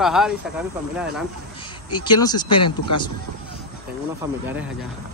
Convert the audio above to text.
Trabajar y sacar a mi familia adelante. ¿Y quién los espera en tu caso? Tengo unos familiares allá.